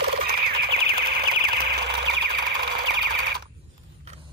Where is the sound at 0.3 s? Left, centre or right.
Right.